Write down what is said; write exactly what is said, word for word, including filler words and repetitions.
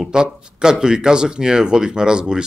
Резултат. Както ви казах, ние водихме разговори.